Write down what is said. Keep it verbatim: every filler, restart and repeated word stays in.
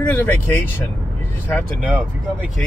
You're on vacation, you just have to know. If you go on vacation,